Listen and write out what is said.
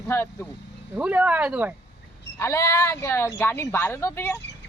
તું. શું લેવા આવ્યો તું ભાઈ? અલે આ ગાડી ભારે તો થઈ.